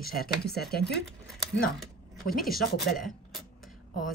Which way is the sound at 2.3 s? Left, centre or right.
Centre.